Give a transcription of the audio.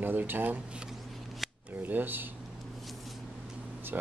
Another 10. There it is. So.